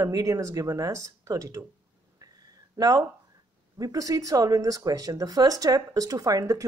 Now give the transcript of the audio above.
The median is given as 32. Now we proceed solving this question. The first step is to find the